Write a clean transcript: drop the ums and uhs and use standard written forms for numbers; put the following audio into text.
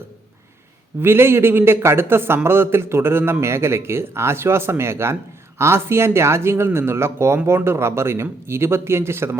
വിലയിടിവിന്റെ കടുത്ത സമ്മർദ്ദത്തിൽ തുടരുന്ന മേഖലയ്ക്ക് ആശ്വാസമേകാൻ ആസിയാൻ രാജ്യങ്ങളിൽ നിന്നുള്ള കോമ്പൗണ്ട് റബ്ബറിനും 25%